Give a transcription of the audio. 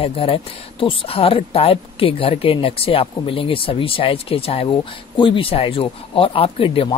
घर है, तो हर टाइप के घर के नक्शे आपको मिलेंगे, सभी साइज के, चाहे वो कोई भी साइज हो, और आपके डिमांड।